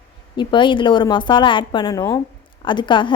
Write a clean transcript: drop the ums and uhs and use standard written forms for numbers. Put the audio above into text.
இப்போ இதில் ஒரு மசாலா ஆட் பண்ணணும். அதுக்காக.